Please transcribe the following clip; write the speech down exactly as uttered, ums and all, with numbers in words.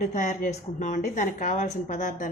తయారు చేసుకుంటున్నామండి. దానికి కావాల్సిన పదార్థాలు.